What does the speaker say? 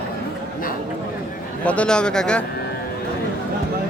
কত হলে হবে কাকা?